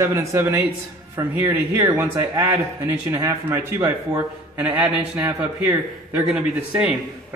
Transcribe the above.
7 7/8 from here to here, once I add an inch and a half for my 2x4 and I add an inch and a half up here, they're going to be the same. But